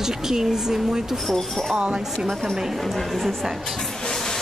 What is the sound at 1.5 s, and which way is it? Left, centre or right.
Speech, centre.